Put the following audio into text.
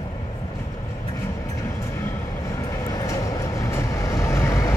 (no speech)